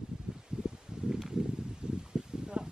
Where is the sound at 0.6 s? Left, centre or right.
Centre.